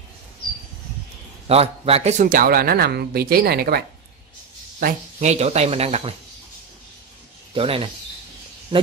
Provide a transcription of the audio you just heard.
Rồi, và cái xương chậu là nó nằm vị trí này nè các bạn. Đây, ngay chỗ tay mình đang đặt này. Chỗ này nè. Nó.